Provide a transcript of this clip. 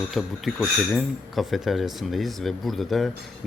Rota Butik Otel'in kafeteryasındayız ve burada da